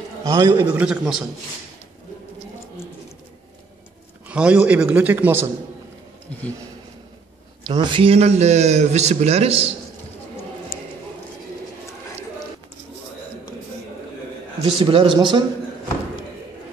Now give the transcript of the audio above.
Hyoepiglottic muscle. Hyoepiglottic muscle. تمام. في هنا ال vestibularis، vestibularis muscle.